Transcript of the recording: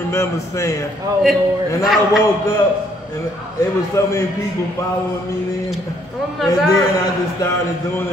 Remember saying. Oh Lord. And I woke up and it was so many people following me then. Oh my God. And then I just started doing it.